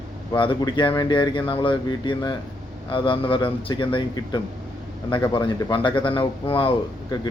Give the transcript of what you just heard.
അപ്പോൾ അത് കുടിക്കാൻ വേണ്ടിയായിരിക്കും നമ്മൾ വീട്ടിൽ നിന്ന് അതന്ന് പറയുന്നത് ഉച്ചയ്ക്ക് എന്തെങ്കിലും കിട്ടും എന്നൊക്കെ പറഞ്ഞിട്ട്. പണ്ടൊക്കെ തന്നെ ഉപ്പുമാവ് ഒക്കെ.